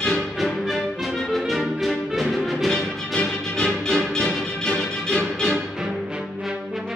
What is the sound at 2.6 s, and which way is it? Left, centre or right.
Music, centre.